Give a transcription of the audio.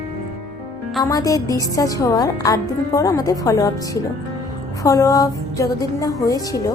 আমাদের ডিসচার্জ হওয়ার 8 দিন পর আমাদের ফলো আপ ছিল। ফলো আপ যতদিন না হয়েছিল।